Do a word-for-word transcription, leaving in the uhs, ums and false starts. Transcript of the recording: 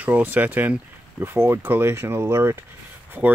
Control setting, your forward collision alert. Of course.